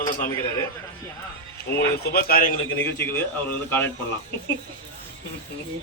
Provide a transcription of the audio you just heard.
சமைக்கிறாரு. உங்களுக்கு சுப காரியங்களுக்கு, நிகழ்ச்சிகளுக்கு அவர் வந்து கான்டாக்ட் பண்ணலாம்.